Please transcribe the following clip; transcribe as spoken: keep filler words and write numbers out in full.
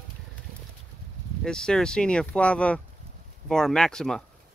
Is Sarracenia flava var maxima.